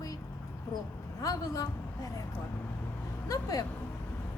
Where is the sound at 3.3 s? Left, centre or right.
Left.